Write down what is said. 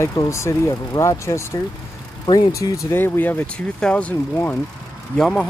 Cycle City of Rochester. Bringing to you today, we have a 2001 Yamaha.